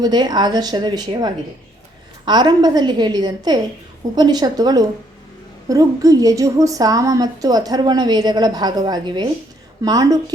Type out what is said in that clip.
ಆದರ್ಶದ ವಿಷಯವಾಗಿದೆ. ಆರಂಭದಲ್ಲಿ ಹೇಳಿದಂತೆ ಉಪನಿಷತ್ತುಗಳು ಋಗ್, ಯಜುಃ, ಸಾಮ ಮತ್ತು ಅಥರ್ವಣ ವೇದಗಳ ಭಾಗವಾಗಿವೆ. ಮಾಂಡುಕ್ಯ.